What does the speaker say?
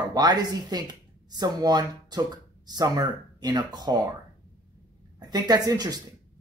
Why does he think someone took Summer in a car? I think that's interesting.